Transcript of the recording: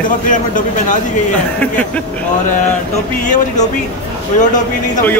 फिर हमें टोपी पहना दी गई है, ठीक है। और टोपी, ये वाली टोपी कोई और टोपी नहीं। कोई।